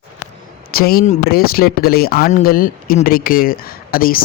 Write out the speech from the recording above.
Chain பிரேஸ்லெட்களை ஆண்கள் இன்றைக்கு அதை.